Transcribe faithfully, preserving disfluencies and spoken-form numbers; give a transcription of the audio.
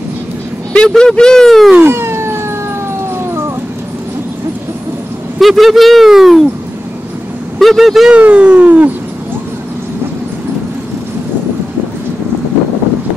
Pew pew pew! Pew pew pew! Pew pew pew!